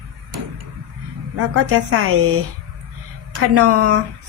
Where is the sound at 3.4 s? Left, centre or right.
Right.